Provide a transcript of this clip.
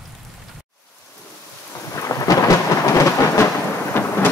(no speech)